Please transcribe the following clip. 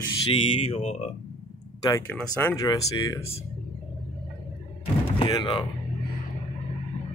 She or Dyke in a sundress is, you know.